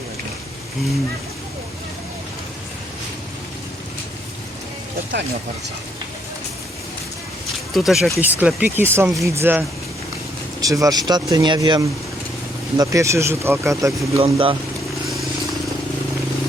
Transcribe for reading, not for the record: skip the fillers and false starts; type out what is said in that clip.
To tanio bardzo. Tu też jakieś sklepiki są, widzę. Czy warsztaty, nie wiem. Na pierwszy rzut oka tak wygląda.